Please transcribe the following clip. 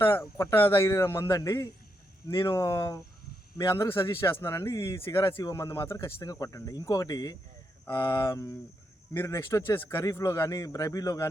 కొట్టదగిన మందు అండి. నేను మీ అందరికీ సజెస్ట్ చేస్తున్నానండి, ఈ సిగారా సిఓ మందు మాత్రం ఖచ్చితంగా కొట్టండి. ఇంకొకటి, మీరు నెక్స్ట్ వచ్చేసి ఖరీఫ్లో కానీ రబీలో కానీ.